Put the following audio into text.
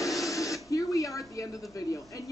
Here we are at the end of the video, and